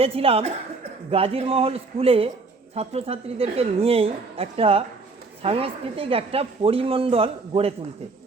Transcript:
চেয়েছিলাম গাজীর মহল স্কুলে ছাত্রছাত্রীদেরকে নিয়েই একটা সাংস্কৃতিক একটা পরিমণ্ডল গড়ে তুলতে।